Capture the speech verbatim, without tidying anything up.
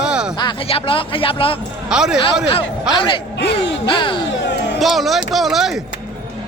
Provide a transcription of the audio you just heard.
อ อ่าขยับล็อกขยับล็อก เอาดิเอาดิเอาดิ โต้เลยโต้เลย